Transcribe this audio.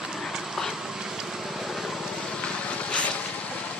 (no speech)